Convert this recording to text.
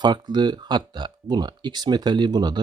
Farklı, hatta buna X metali, buna da